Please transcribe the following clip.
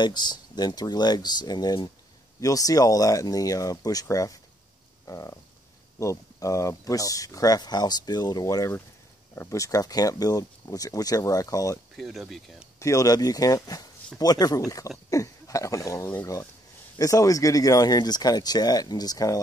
Legs, then three legs, and then you'll see all that in the bushcraft, little bushcraft house build or whatever, or bushcraft camp build, whichever I call it. POW camp. POW camp, whatever we call it. I don't know what we're gonna call it. It's always good to get on here and just kind of chat and just kind of.